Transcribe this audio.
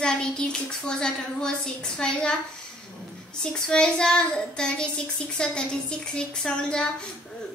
Are 18, 6 4 are 24, 6 5 are 6 5 are 36, 6 are 36, 6 7 are.